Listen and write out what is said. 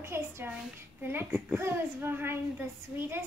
Okay, Sterling, the next clue is behind the sweetest.